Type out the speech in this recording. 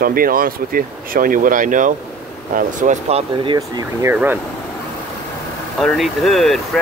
So I'm being honest with you, showing you what I know. So let's pop the hood here so you can hear it run. Underneath the hood,